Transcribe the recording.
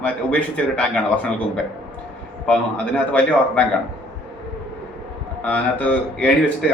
ഉപേക്ഷിച്ച ഒരു ടാങ്കാണ് വർഷങ്ങൾക്ക് മുമ്പേ. അപ്പം അതിനകത്ത് വലിയ വാട്ടർ ടാങ്കാണ്. അതിനകത്ത് ഏണി വെച്ചിട്ട്.